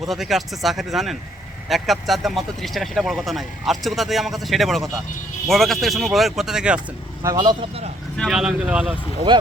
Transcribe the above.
কোথা থেকে আসছে চা খেতে জানেন? এক কাপ চার দাম মাত্র 30 টাকা, সেটা বড় কথা নাই। আসছে কোথা থেকে আমার কাছে সেটা বড় কথা। বড় ভাইয়ের কাছ থেকে শুনবো, বড় ভাই কোথা থেকে আসছেন? ভাই ভালো আছেন আপনারা? আলহামদুলিল্লাহ ভালো আছি। ও ভাই।